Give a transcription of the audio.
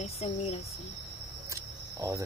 Se mira así. Oh,